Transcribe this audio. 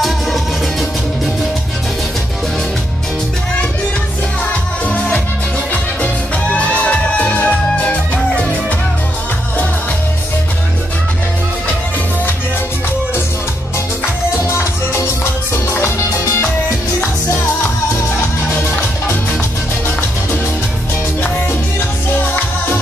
Mentirosa, no vuelvas más, nunca más. Engaña mi corazón, no creo más en tu falso amor. Mentirosa, mentirosa.